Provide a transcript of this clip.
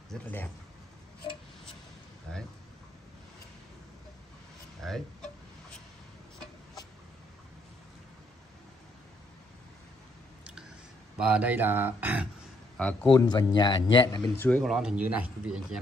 Rất là đẹp. Đấy. Đấy. Và đây là côn và nhà nhện ở bên dưới của nó thì như này quý vị anh chị em.